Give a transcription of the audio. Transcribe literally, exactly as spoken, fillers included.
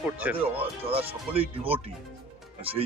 করছেন। তাদের তারা সকলেই ডিভোটি সেই।